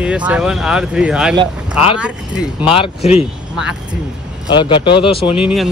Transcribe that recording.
A7R3, હા, એટલે R Mark 3. Mark 3. Mark 3. હવે ઘટો તો સોનીની.